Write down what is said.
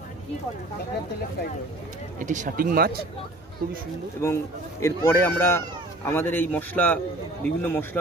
এটি শাটিং মাছ, খুবই সুন্দর। এবং এরপরে আমরা আমাদের এই মশলা, বিভিন্ন মশলা।